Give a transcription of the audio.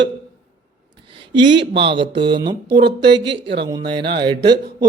ഈ ഭാഗത്ത് നിന്നും പുറത്തേക്ക് ഇറങ്ങുന്നതിനായിട്ട്.